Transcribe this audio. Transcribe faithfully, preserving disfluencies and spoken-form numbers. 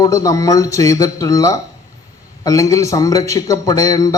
നമ്മൾ ചെയ്തിട്ടുള്ള അല്ലെങ്കിൽ സംരക്ഷിക്കപ്പെടേണ്ട.